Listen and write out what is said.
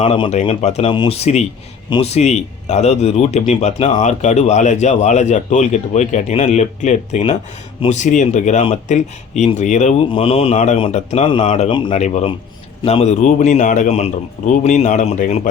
நாடகமன்றம் எங்கன்னு பார்த்தோன்னா முசிறி, அதாவது ரூட் எப்படின்னு பார்த்தீங்கன்னா ஆற்காடு வாலாஜா டோல்கேட்டு போய் கேட்டிங்கன்னா லெஃப்டில் எடுத்திங்கன்னா முசிறி என்ற கிராமத்தில் இன்று இரவு மனோ நாடக மன்றத்தினால் நாடகம் நடைபெறும். நமது ரூபிணி நாடக மன்றம் எங்கன்னு.